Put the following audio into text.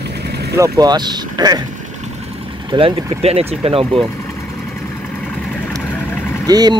Iki lho, Bos. Dalan digedhekne cik ben ombo. Iki.